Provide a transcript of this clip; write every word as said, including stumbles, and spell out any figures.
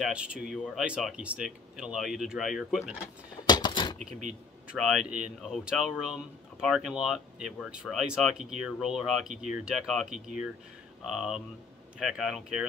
Attached to your ice hockey stick and allow you to dry your equipment. It can be dried in a hotel room, a parking lot. It works for ice hockey gear, roller hockey gear, deck hockey gear. Um, heck, I don't care.